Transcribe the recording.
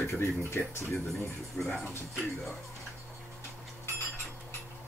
I could even get to the underneath without having to do that.